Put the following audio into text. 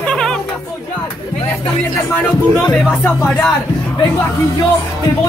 Voy a follar. En esta mierda, hermano, tú no me vas a parar. Vengo aquí yo, te voy.